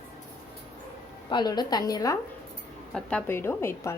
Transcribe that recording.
இப்போ அதோட தண்ணியெல்லாம் பத்தா போயிடும். வெயிட் பண்ணலாம்.